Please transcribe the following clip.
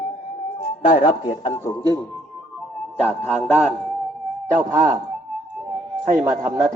ได้รับเกียรติอันสูงยิ่ง จากทางด้าน เจ้าภาพ ให้มาทำหน้า